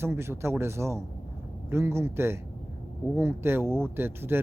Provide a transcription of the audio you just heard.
가성비 좋다고 그래서 릉궁대, 50대, 55대 두 대.